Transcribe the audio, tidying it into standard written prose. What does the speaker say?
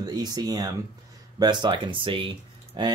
The ECM, best I can see.